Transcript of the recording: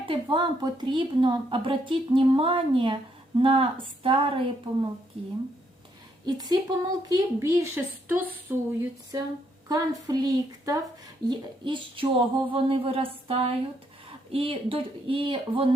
Вам потрібно обратити внимание на старі помилки. І ці помилки більше стосуються конфліктів, із чого вони виростають, і вони.